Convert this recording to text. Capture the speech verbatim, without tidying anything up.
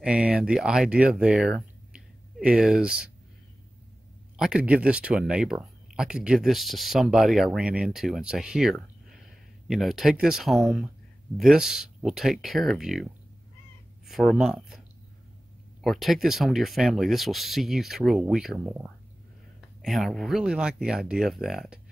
And the idea there is I could give this to a neighbor. I could give this to somebody I ran into and say, here, you know, take this home. This will take care of you for a month. Or take this home to your family. This will see you through a week or more. And I really like the idea of that.